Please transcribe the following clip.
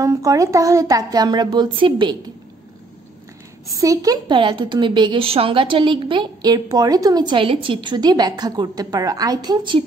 করে, তাহলে তাকে আমরা বলছি বেগ। সেকেন্ড প্যারাতে তুমি বেগের সংজ্ঞাটা লিখবে, এরপরে তুমি চাইলে চিত্র দিয়ে ব্যাখ্যা করতে পারো। I think.